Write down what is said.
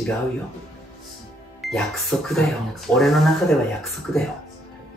違うよ。約束だよ。俺の中では約束だよ。